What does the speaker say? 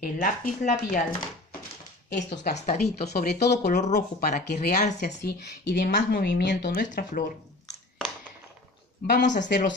El lápiz labial, estos gastaditos, sobre todo color rojo para que realce así y dé más movimiento nuestra flor. Vamos a hacer los